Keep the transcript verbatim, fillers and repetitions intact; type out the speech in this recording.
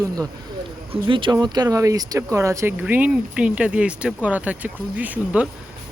সুন্দর, খুবই চমৎকারভাবে স্টেপ করা আছে, গ্রিন প্রিন্টটা দিয়ে স্টেপ করা থাকছে, খুবই সুন্দর।